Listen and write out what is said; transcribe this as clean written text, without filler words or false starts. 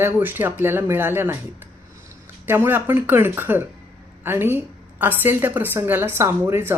गोष्टी आपल्याला मिळाल्या नाहीत. त्यामुळे आपण कणखर आणि असेल त्या प्रसंगाला सामोरे जाऊ.